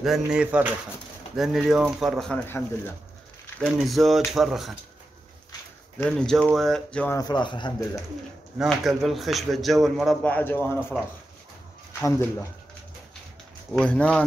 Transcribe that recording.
ذني فرخا، ذني اليوم فرخا الحمد لله. ذني الزوج فرخا، ذني جوانا فراخ الحمد لله. ناكل بالخشبة جو المربعة جوانا فراخ الحمد لله. وهنا.